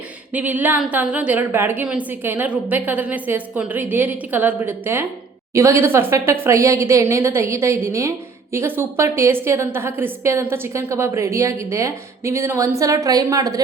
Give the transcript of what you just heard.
ನೀವಿಲ್ಲ ಅಂತ ಅಂದರೆ ಒಂದು 2 ಬ್ಯಾಡಗಿ ಮೆಣಸಿನ್ಕಾಯಿನ ರುಬ್ಬಬೇಕಾದ್ರೆ ಸೇರಿಸ್ಕೊಂಡ್ರೆ ಇದೇ ರೀತಿ ಕಲರ್ ಬಿಡುತ್ತೆ. ಇವಾಗ ಇದು ಪರ್ಫೆಕ್ಟಾಗಿ ಫ್ರೈ ಆಗಿದೆ, ಎಣ್ಣೆಯಿಂದ ತೆಗಿತಾ ಇದ್ದೀನಿ. ಈಗ ಸೂಪರ್ ಟೇಸ್ಟಿ ಆದಂತಹ ಕ್ರಿಸ್ಪಿ ಆದಂಥ ಚಿಕನ್ ಕಬಾಬ್ ರೆಡಿಯಾಗಿದೆ. ನೀವು ಇದನ್ನು ಒಂದ್ಸಲ ಟ್ರೈ ಮಾಡಿದ್ರೆ.